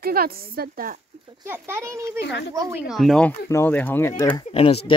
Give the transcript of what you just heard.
I got set that. Yeah, that ain't even growing on. No, they hung it there and it's dead.